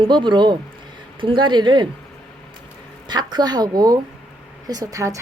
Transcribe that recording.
방법으로 분갈이를 바크하고 해서 다.